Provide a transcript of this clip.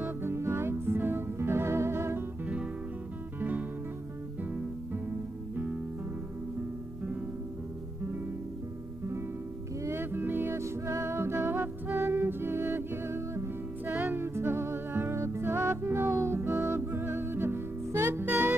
Of the night so fair. Give me a shroud of Tangier hue, 10 tall Arabs of noble brood, set their